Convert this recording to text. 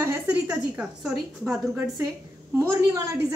है सरिता जी का, सॉरी बहादुरगढ़ से, मोरनी वाला डिजाइन।